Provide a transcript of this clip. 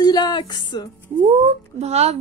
Relax. Ouh, bravo.